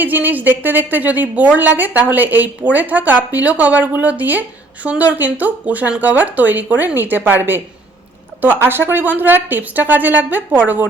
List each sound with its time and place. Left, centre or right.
0.0 s a woman's voice: right